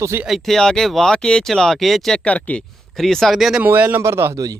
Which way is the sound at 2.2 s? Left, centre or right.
Centre.